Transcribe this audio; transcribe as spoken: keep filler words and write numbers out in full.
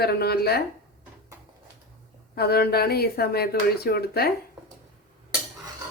വരണമല്ലേ, അതുകൊണ്ടാണ് ഈ സമയത്ത് ഒഴിച്ചു കൊടുത്തത്.